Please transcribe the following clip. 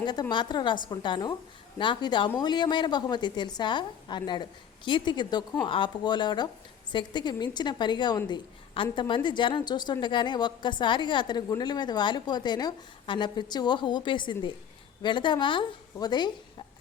సంగతి మాత్రం రాసుకుంటాను. నాకు ఇది అమూల్యమైన బహుమతి తెలుసా అన్నాడు. కీర్తికి దుఃఖం ఆపుకోలేవడం శక్తికి మించిన పనిగా ఉంది. అంతమంది జనం చూస్తుండగానే ఒక్కసారిగా అతని గుండెల మీద వాలిపోతేనో అన్న పిచ్చి ఊహ ఊపేసింది. వెళదామా ఉదయ్?